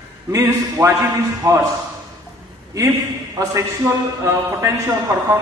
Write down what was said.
Means Vaji means horse. If a sexual potential performed.